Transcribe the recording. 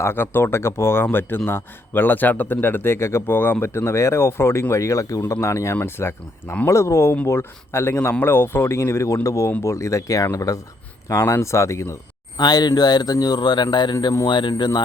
അകത്തോട്ടൊക്കെ പോകാൻ പറ്റുന്ന, വെള്ളച്ചാട്ടത്തിന്റെ അടുത്തേക്കൊക്കെ പോകാൻ പറ്റുന്ന വേറെ ഓഫ് റോഡിങ് വഴികളൊക്കെ ഉണ്ടെന്നാണ് ഞാൻ മനസ്സിലാക്കുന്നത്. നമ്മൾ പോകുമ്പോൾ അല്ലെങ്കിൽ നമ്മളെ ഓഫ് റോഡിങ്ങിന് ഇവർ കൊണ്ടുപോകുമ്പോൾ ഇതൊക്കെയാണ് ഇവിടെ കാണാൻ സാധിക്കുന്നത്. 1000 രൂപ, 1500 രൂപ, 2000 രൂപ, 3000 രൂപ,